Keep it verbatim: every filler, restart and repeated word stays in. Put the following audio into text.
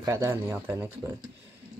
About that in the iPhone Expo.